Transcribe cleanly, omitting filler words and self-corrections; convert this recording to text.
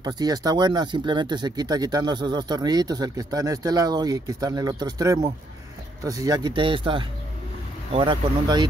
Pastilla está buena, simplemente se quita quitando esos dos tornillitos, el que está en este lado y el que está en el otro extremo. Entonces ya quité esta, ahora con un dadito.